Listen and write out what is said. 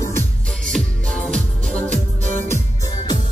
Rừng đào hoa.